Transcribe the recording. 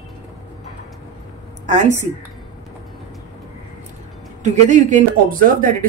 and C. Together you can observe that it